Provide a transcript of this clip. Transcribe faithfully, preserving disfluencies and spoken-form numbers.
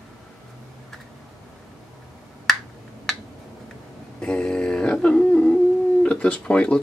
And at this point, let's